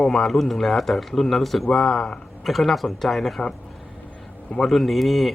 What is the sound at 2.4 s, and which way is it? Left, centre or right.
Speech, centre.